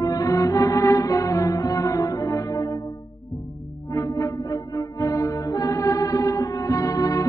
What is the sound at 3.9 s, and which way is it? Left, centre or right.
Music, left.